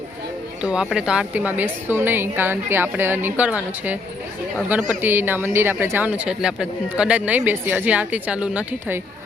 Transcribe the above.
તો આપણે તો આરતીમાં બેસશું નહીં, કારણ કે આપણે નીકળવાનું છે, ગણપતિના મંદિર આપણે જવાનું છે, એટલે આપણે કદાચ નહીં બેસીએ. હજી આરતી ચાલુ નથી થઈ.